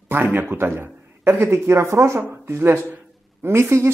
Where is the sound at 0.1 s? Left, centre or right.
Right.